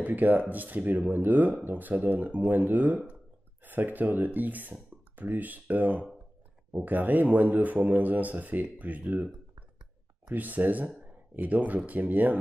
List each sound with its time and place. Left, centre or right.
0.0 s speech: right
10.3 s speech: right